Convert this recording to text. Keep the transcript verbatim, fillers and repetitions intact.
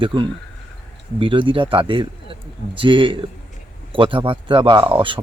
দেখুন, বিরোধীরা তাদের যে কথাবার্তা বা অসব।